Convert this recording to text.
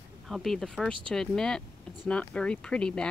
I'll be the first to admit it's not very pretty back.